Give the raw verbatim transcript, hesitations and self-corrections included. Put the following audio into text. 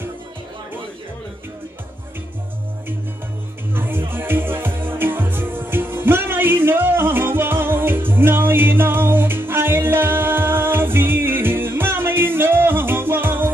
Mama, you know, no, you know, I love you. Mama, you know.